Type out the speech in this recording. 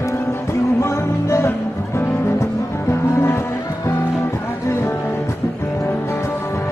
You wonder why I do.